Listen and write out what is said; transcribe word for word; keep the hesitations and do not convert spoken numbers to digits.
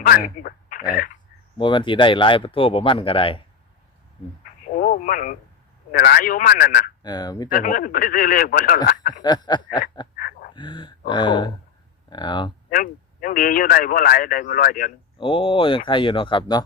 มัน เออบ่มันสิได้หลายปะโทบ่มันก็ได้ โอ้มันได้หลายอยู่มันนั่นน่ะ เออมีแต่หัว แต่เงินไปซื้อเลขบ่แล้วล่ะ เออเอา ยังยังดีอยู่ได้บ่หลายได้มาร้อยเดียวนึง โอ้ยังใครอยู่เนาะครับเนาะ